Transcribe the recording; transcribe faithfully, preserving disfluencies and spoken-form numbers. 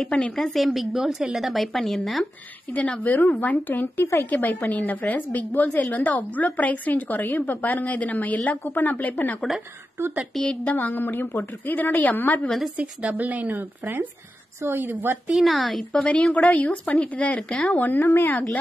பண்ணியிருக்கேன். Same big போல் சேலில் தான் by பண்ணியிருந்தேன். இதை நான் வெறும் ஒன் டுவெண்ட்டி ஃபைவ்க்கே பை பண்ணியிருந்தேன் ஃப்ரெண்ட்ஸ். பிக் போல் சேல் வந்து அவ்வளோ ப்ரைஸ் ரேஞ்ச் குறையும். இப்போ பாருங்கள், இது நம்ம எல்லா கூப்பன் அப்ளை பண்ணால் கூட two thirty eight தான் வாங்க முடியும் போட்டிருக்கு. இதனோட எம்ஆர்பி வந்து six double nine friends. So இது வர்த்தி. நான் இப்போ வரையும் கூட யூஸ் பண்ணிட்டு தான் இருக்கேன், ஒன்றுமே ஆகலை.